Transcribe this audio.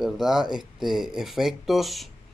¿Verdad? Efectos.